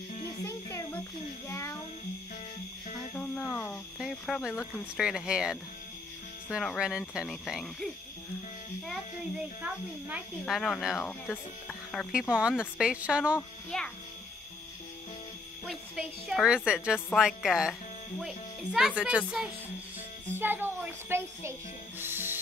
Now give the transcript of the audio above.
Do you think they're looking down? I don't know. They're probably looking straight ahead so they don't run into anything. Actually, they probably might be. I don't know. Are people on the space shuttle? Yeah. Wait, space shuttle? Or is it just like a... Wait, is that space shuttle or space station?